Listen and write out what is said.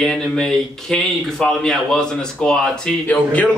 Anime King. You can follow me at Wells_RT. Yo, get him.